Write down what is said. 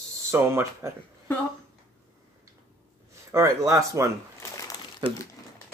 So much better. All right, last one.